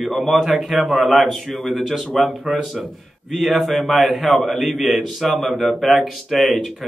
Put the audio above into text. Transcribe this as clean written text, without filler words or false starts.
Or multi-camera live stream with just one person. VFA might help alleviate some of the backstage